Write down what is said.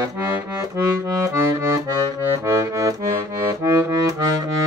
(no speech)